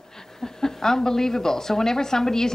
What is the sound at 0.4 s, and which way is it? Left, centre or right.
A woman's voice, centre.